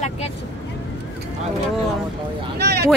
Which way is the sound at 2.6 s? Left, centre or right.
Right.